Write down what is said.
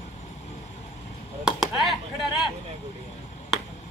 खड़ा रह।